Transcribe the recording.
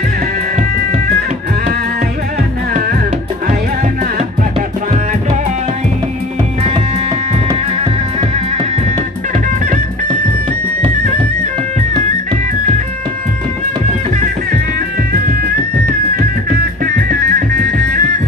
Ayeuna, ayeuna pada.